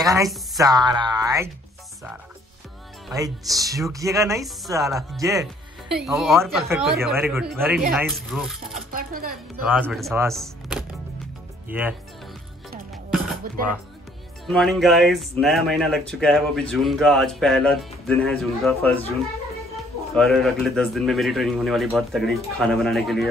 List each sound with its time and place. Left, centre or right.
0.0 s speech: centre
3.1 s speech: centre
8.9 s speech: right
9.7 s speech: centre
14.4 s speech: centre
20.2 s speech: centre